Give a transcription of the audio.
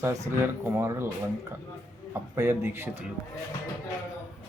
శాస్త్రి గారి కుమారుడు లంక అప్పయ్య దీక్షితులు.